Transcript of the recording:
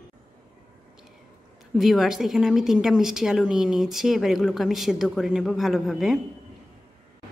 Viewers, এখানে আমি 3টা মিষ্টি আলু নিয়ে নিয়েছি। এবার এগুলোকে আমি সেদ্ধ করে নেব ভালোভাবে।